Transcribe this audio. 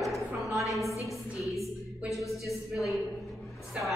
from 1960s, which was just really so